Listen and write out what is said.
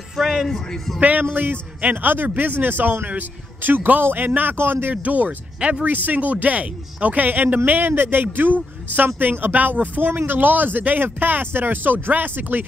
Friends, families, and other business owners to go and knock on their doors every single day, okay, and demand that they do something about reforming the laws that they have passed that are so drastically